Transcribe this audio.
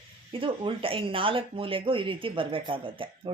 ಇದು ಉಲ್ಟ ಹಿಂಗೆ ನಾಲ್ಕು ಮೂಲೆಗೂ ಈ ರೀತಿ ಬರಬೇಕಾಗತ್ತೆ.